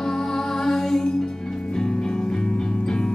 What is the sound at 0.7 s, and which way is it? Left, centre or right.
Music, centre.